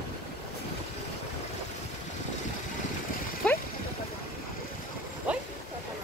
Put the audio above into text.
Foi? Oi?